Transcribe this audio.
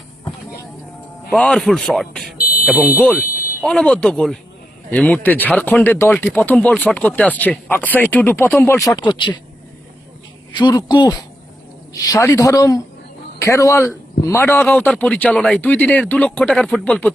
Powerful shot এবং গোল, অনবদ্য গোল। এই মুহূর্তে ঝাড়খণ্ডের দলটি প্রথম বল শট করতে আসছে। আকসাই টুডু প্রথম বল শট করছে। চুরকু শাড়িধরম খেরোয়াল মাডোয়া গাঁওতার পরিচালনায় 2 দিনের 2 লক্ষ টাকার ফুটবল।